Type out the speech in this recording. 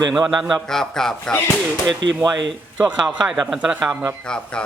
หนึ่งในวันนั้นครับ ครับครับครับ ที่เวทีมวยชั่วคราวค่ายดาบพันสารคามครับ ครับครับ